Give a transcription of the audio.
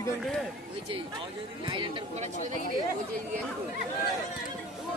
ওই যে নাইন করা ছিল দেখি রে, ওই যে।